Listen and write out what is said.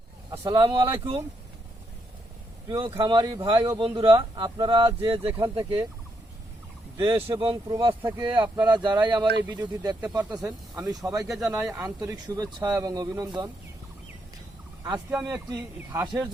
আসসালামু আলাইকুম প্রিয় খামারি ভাই ও বন্ধুরা, আপনারা যে যেখান থেকে দেশ এবং প্রবাস থেকে আপনারা যারাই আমার এই ভিডিওটি দেখতে পারতেছেন, আমি সবাইকে জানাই আন্তরিক শুভেচ্ছা এবং অভিনন্দন। আজকে আমি একটি ঘাসের